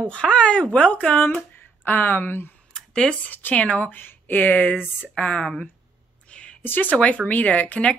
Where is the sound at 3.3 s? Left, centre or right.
Left.